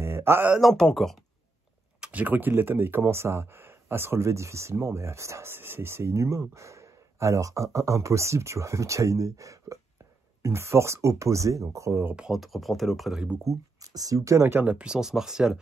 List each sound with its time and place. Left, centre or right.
0.0 s a sound: right
0.6 s speech: centre
2.0 s speech: centre
12.2 s speech: centre
13.4 s speech: right
14.5 s speech: centre